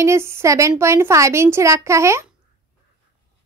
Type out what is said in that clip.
मैंने 7.5 इंच रखा है।